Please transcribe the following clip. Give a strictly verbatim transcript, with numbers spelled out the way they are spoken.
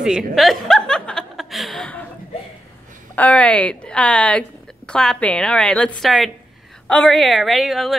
All right, uh, clapping. All right, let's start over here. Ready?